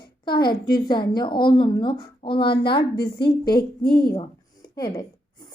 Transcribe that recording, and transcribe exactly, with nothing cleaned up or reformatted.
Gayet düzenli, olumlu olaylar bizi bekliyor. Evet.